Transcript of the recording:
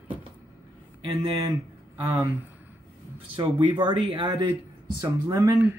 And then, so we've already added some lemon.